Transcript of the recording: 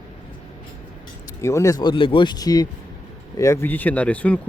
I on jest w odległości, jak widzicie na rysunku,